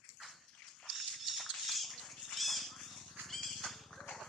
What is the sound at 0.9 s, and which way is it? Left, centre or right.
Dog, centre.